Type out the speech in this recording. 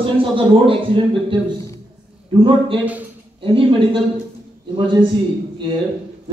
Of the road accident victims do not get any medical emergency care.